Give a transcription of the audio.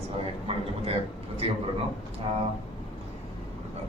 Help ಮಾಡಿದ್ರು ಮತ್ತು ಪ್ರತಿಯೊಬ್ಬರು.